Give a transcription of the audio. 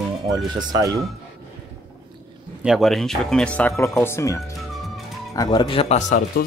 O óleo já saiu. E agora a gente vai começar a colocar o cimento. Agora que já passaram todos